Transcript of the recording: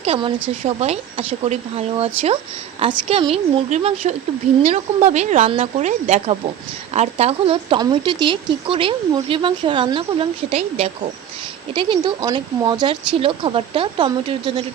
কেমন আছো সবাই? আশা করি ভালো আছো। আজকে আমি মুরগির মাংস একটু ভিন্ন রকমভাবে রান্না করে দেখাবো, আর তা হলো টমেটো দিয়ে কি করে মুরগির মাংস রান্না করলাম সেটাই দেখো। এটা কিন্তু অনেক মজার ছিল খাবারটা, টমেটোর জন্য একটু।